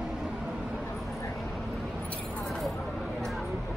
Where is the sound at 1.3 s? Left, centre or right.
Centre.